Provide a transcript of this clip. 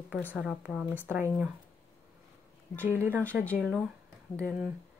Super sarap, promise. Try nyo. Jelly lang siya, jello. Then,